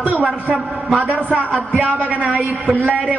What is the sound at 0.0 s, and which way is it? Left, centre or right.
Speech, right.